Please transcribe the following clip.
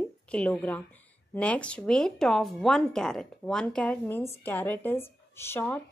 Kilogram. Next, weight of 1 carat. 1 carat means carat is short.